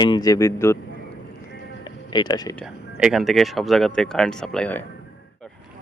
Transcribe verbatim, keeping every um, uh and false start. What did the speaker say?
যে বিদ্যুৎ, এইটা সেটা এখান থেকে সব জায়গাতে কারেন্ট সাপ্লাই হয়।